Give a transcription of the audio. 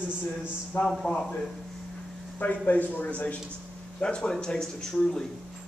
Businesses, nonprofit, faith-based organizations. That's what it takes to truly